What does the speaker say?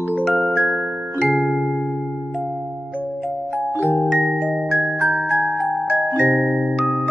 (no speech)